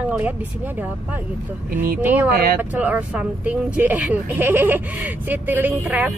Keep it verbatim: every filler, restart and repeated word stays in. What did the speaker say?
Ngelihat di sini ada apa gitu. Ini Ini warung kayak pecel or something, J N E, Citylink Travel.